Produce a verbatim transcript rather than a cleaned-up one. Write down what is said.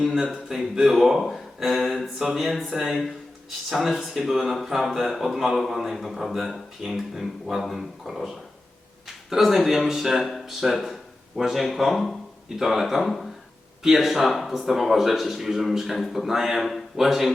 Inne tutaj było. E, Co więcej, ściany wszystkie były naprawdę odmalowane i w naprawdę pięknym, ładnym kolorze. Teraz znajdujemy się przed łazienką i toaletą. Pierwsza podstawowa rzecz, jeśli bierzemy mieszkanie w podnajem, łazienka.